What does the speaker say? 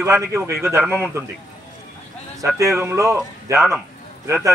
యుగానికి ఒక యుగ ధర్మం ఉంటుంది. సత్యయుగంలో ధ్యానం, త్రేతా.